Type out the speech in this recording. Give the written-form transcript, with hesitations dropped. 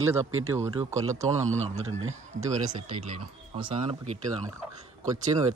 ഇതിൽ തപ്പിയിട്ട് ഒരു കൊല്ലത്തോളം നമ്മൾ നടന്നിട്ടുണ്ട്, ഇതുവരെ സെറ്റായിട്ടില്ലായിരുന്നു. അവസാനം ഇപ്പോൾ കിട്ടിയതാണ് കൊച്ചിയിൽ നിന്ന്.